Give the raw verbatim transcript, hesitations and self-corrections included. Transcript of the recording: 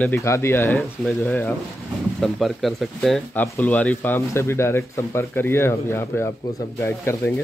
दिखा दिया है, इसमें जो है आप संपर्क कर सकते हैं। आप फुलवारी फार्म से भी डायरेक्ट संपर्क करिए, हम यहाँ पे आपको सब गाइड कर देंगे।